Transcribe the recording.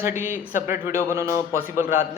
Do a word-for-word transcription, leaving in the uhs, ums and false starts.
साठी separate video बनवणं possible राहत नाही.